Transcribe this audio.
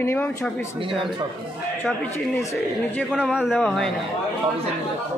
Minimum 6 piece নিতে হবে। Minimum 6 piece. 6 পিসের নিচে কোনো মাল দেওয়া হয় না। 6 পিসের নিচে।